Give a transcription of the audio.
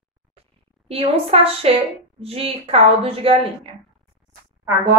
E um sachê de caldo de galinha. Agora